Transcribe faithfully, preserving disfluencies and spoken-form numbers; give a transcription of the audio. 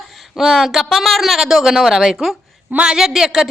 अं, गप्पा मारू नका दोघं नवरा बायको माझ्या देखत.